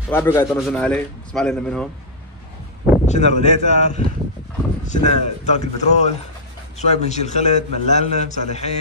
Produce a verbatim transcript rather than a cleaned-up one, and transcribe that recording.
ربعي قاعد يطنزون علي، بس ما علينا منهم. شنو الراديتر، شنو تانك البترول، شوي بنشيل خلد ملالنا بس الحين.